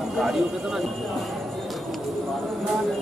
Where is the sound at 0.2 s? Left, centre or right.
Centre.